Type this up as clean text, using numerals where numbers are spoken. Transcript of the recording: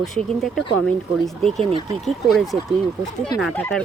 অবশ্যই কিন্তু একটা কমেন্ট করিস, দেখে নে কী কী করেছে তুই উপস্থিত না থাকার।